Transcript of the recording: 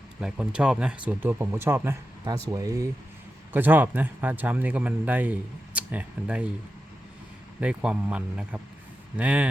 หลายคนชอบนะ ส่วนตัวผมก็ชอบนะพระสวย ก็ชอบนะพระช้ำนี่ก็มันได้ เนี่ยมัน ได้ความมันนะครับนะ